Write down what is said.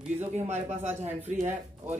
Visio की हमारे पास आज हैंड फ्री है और।